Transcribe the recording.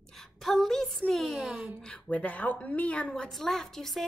Policeman. Without man, what's left? You say